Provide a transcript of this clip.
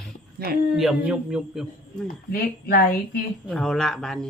เนี่ย เดี่ยมยุบยุบอยู่ เหล็กไหลติ เอาละบาดนี้